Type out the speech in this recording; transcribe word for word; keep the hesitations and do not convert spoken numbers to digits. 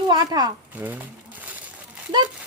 আঠা। ধ্যাৎ।